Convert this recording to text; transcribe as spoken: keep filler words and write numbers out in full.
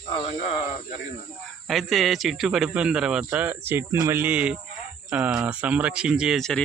ఆ విధంగా జరిగిందండి. అయితే చెట్టు పడిపోయిన తర్వాత చెట్టుని మళ్ళీ ఆ, సంరక్షించే చర్య.